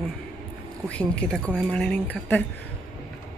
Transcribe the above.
Kuchyňky takové malilinkaté.